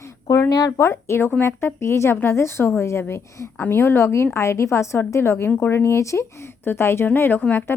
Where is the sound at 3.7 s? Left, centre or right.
Left.